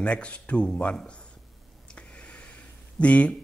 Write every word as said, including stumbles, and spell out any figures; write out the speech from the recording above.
Next two months. The